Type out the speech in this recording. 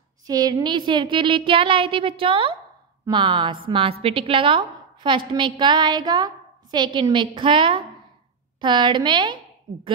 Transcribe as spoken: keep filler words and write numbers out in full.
शेरनी शेर के लिए क्या लाई थी बच्चों? मांस। मांस पे टिक लगाओ। फर्स्ट में क आएगा, सेकंड में ख, थर्ड में ग।